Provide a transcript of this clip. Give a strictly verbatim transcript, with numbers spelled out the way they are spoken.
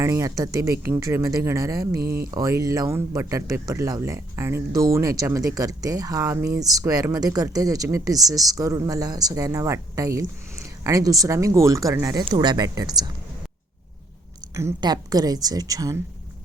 आणि आता ते बेकिंग ट्रेमध्ये घेणार आहे. मी ऑइल लावून बटर पेपर लावला आहे आणि दोन ह्याच्यामध्ये करते. हा मी स्क्वेअरमध्ये करते, ज्याचे मी पीसेस करून मला सगळ्यांना वाटता येईल आणि दुसरा मी गोल करणार आहे थोड्या बॅटरचा. आणि टॅप करायचं आहे छान.